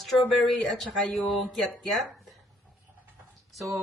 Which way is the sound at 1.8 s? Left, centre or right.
Centre.